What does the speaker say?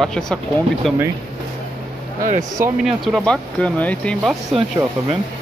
Essa Kombi também. Cara, é só miniatura bacana, né? E tem bastante, ó, tá vendo?